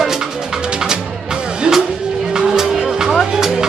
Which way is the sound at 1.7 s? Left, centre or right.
Right.